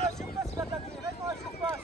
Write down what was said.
La surface, il va taper, reste dans la surface.